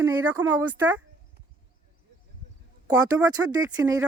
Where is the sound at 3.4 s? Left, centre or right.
Centre.